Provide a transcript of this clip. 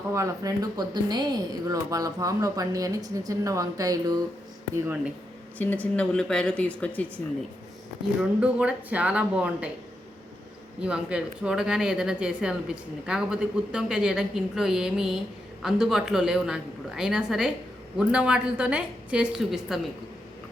వాళ్ళ ఫ్రెండ్ పొద్దున్నే ఇదిగో వాళ్ళ ఫామ్లో పండి అని చిన్న చిన్న వంకాయలు, ఇదిగోండి చిన్న చిన్న ఉల్లిపాయలు తీసుకొచ్చి ఇచ్చింది. ఈ రెండు కూడా చాలా బాగుంటాయి. ఈ వంకాయలు చూడగానే ఏదైనా చేసేయాలనిపించింది. కాకపోతే గుత్తి వంకాయ చేయడానికి ఇంట్లో ఏమీ అందుబాటులో లేవు నాకు ఇప్పుడు. అయినా సరే ఉన్న వాటితోనే చేసి చూపిస్తాను మీకు.